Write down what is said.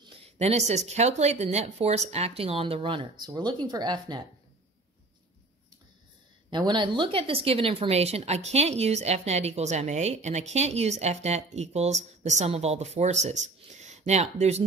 Then it says calculate the net force acting on the runner. So we're looking for Fnet. Now, when I look at this given information, I can't use Fnet equals MA, and I can't use Fnet equals the sum of all the forces. Now, there's